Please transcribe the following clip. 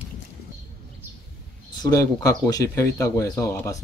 수레국화꽃이 펴있다고 해서 와봤습니다.